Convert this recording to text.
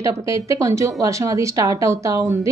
అప్పటికైతే కొంచెం వర్షం అది స్టార్ట్ అవుతా ఉంది.